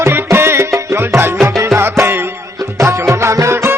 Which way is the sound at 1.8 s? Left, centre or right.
Right.